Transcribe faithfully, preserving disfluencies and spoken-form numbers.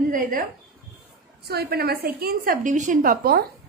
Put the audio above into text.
இது. ஸோ இப்போ நம்ம செகண்ட் சப்டிவிஷன் பார்ப்போம்.